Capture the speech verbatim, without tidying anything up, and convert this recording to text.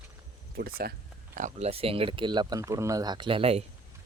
पुढचा आपला सिंहगड किल्ला पण पूर्ण झाकलेला आहे.